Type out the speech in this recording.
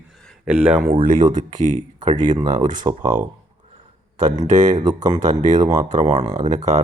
എല്ലാം ഉള്ളിലൊതുക്കി കഴിയുന്ന ഒരു സ്വഭാവം. തൻ്റെ ദുഃഖം തൻ്റേത് മാത്രമാണ്, അതിന്.